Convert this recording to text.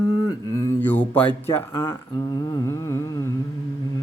อยู่ป่าจ๊า